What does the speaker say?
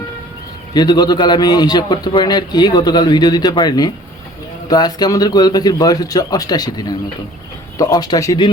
যেহেতু গতকাল আমি হিসাব করতে পারিনি আর কি, গতকাল ভিডিও দিতে পারিনি। তো আজকে আমাদের কোয়েল পাখির বয়স হচ্ছে 88 দিনের মতো। তো 88 দিন।